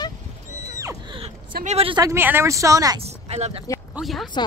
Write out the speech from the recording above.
Some people just talked to me and they were so nice. I love them. Yeah. Oh yeah?